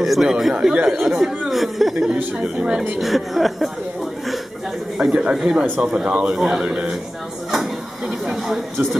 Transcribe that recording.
No, not yeah. I don't. I think you should get an email too. I paid myself $1 the other day. Just to